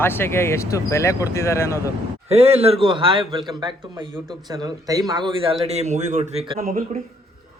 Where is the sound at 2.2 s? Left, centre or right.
Centre.